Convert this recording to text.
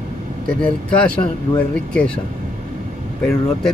Tener casa no es riqueza, pero no tener.